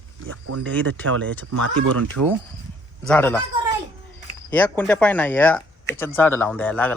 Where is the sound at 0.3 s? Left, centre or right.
Right.